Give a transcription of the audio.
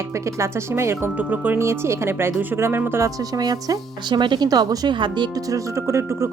এক প্যাকেট লাচ্ছা সেমাই এরকম টুকরো করে নিয়েছি। এখানে প্রায় 200 গ্রামের মতো লাচ্ছা সেমাই আছে। আর সেমাইটা কিন্তু অবশ্যই হাত দিয়ে একটু ছোট ছোট করে টুকরো।